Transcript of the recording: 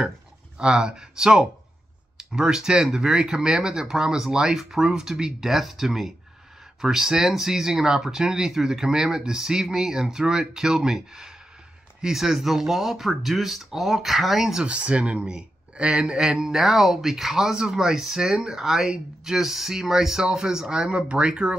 So, verse 10, the very commandment that promised life proved to be death to me. For sin, seizing an opportunity through the commandment, deceived me, and through it killed me. He says, the law produced all kinds of sin in me. And now, because of my sin, I just see myself as I'm a breaker of